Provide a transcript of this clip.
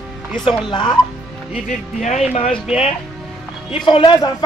Ils sont là, ils vivent bien, ils mangent bien, ils font leurs enfants.